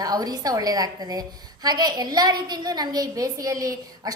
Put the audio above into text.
ಅವ್ರಿಗೆ ಸಹ ಒಳ್ಳೆಯದಾಗ್ತದೆ. ಹಾಗೆ ಎಲ್ಲ ರೀತಿಯಿಂದಲೂ ನಮಗೆ ಈ ಬೇಸಿಗೆಯಲ್ಲಿ.